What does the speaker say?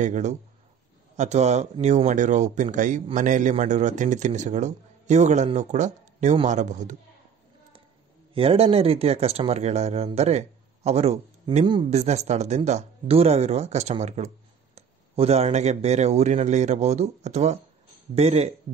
ಅಥವಾ ನೀವು ಮಾಡಿರುವ ಉಪ್ಪಿನಕಾಯಿ, ಮನೆಯಲ್ಲಿ ಮಾಡಿರುವ ತಿಂಡಿ ತಿನಿಸುಗಳು, ಇವುಗಳನ್ನು ಕೂಡ ನೀವು ಮಾರಬಹುದು. ಎರಡನೇ ರೀತಿಯ ಕಸ್ಟಮರ್ಗಳೆಂದರೆ ಅವರು ನಿಮ್ಮ ಬಿಸ್ನೆಸ್ ಸ್ಥಳದಿಂದ ದೂರವಿರುವ ಕಸ್ಟಮರ್ಗಳು. ಉದಾಹರಣೆಗೆ ಬೇರೆ ಊರಿನಲ್ಲಿ ಇರಬಹುದು ಅಥವಾ ಬೇರೆ.